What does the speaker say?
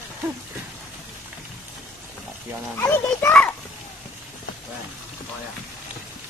Alligator.